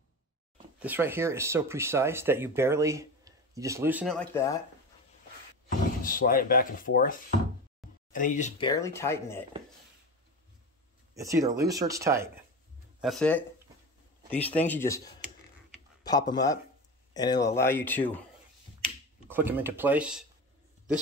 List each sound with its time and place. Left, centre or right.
0.7 s speech: centre
6.0 s speech: left; by 9.4 s centre
11.1 s speech: centre
16.0 s speech: centre
19.1 s speech: centre